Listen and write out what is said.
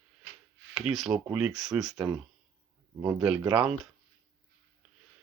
Крісло Kulik System модель Grand.